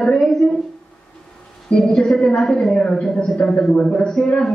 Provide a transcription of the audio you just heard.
Calabresi il 17 maggio del 1972. Quella sera